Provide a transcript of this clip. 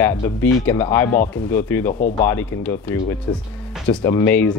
The beak and the eyeball can go through, the whole body can go through, which is just amazing.